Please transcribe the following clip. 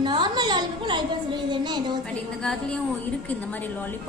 Normal lollipop lollipop சொல்லி இது என்ன ஏதோ. பட் இந்த காலத்துலயும் இருக்கு இந்த மாதிரி லாலிபாப்.